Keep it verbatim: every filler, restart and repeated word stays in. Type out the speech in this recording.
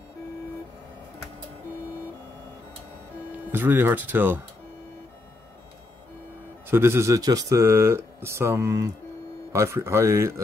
It's really hard to tell. So this is uh, just uh, some high, high.